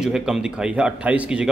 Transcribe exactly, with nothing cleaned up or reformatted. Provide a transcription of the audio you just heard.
जो है कम दिखाई है, अट्ठाईस की जगह।